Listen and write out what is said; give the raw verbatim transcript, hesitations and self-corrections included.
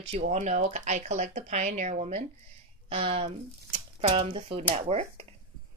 You all know I collect the Pioneer Woman um, from the Food Network.